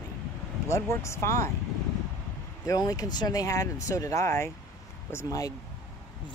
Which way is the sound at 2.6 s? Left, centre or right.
Left.